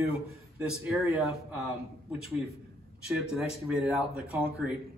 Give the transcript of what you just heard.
This area, which we've chipped and excavated out the concrete.